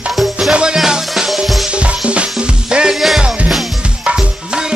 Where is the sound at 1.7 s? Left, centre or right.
Right.